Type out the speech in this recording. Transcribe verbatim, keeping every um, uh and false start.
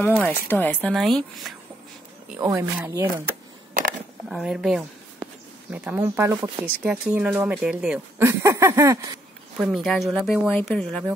Vamos a ver si todavía están ahí. O me salieron. A ver, veo. Metamos un palo porque es que aquí no le voy a meter el dedo. Pues mira, yo las veo ahí, pero yo las veo.